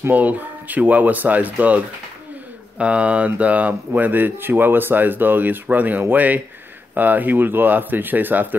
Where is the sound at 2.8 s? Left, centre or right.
Centre.